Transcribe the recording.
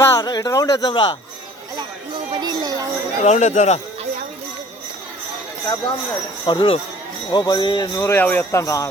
ఇటు రౌండ్ వేద్దాం రా, రౌండ్ వేద్దాం రా. చూడు, ఓ 10 150 ఎత్తాను రా.